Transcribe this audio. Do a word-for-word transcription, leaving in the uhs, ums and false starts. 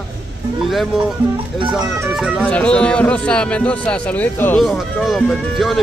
Y demos esa, ese like. Saludos, Rosa Mendoza, saluditos. Saludos a todos, bendiciones.